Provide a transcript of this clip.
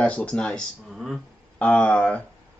Looks nice. Mm-hmm.